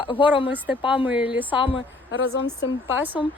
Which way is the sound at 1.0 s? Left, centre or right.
Centre.